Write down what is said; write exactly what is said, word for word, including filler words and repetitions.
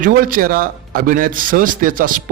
उज्ज्वल चेहरा, अभिनयात सहजतेचा.